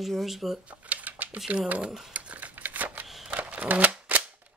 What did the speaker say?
Yours, but if you have one.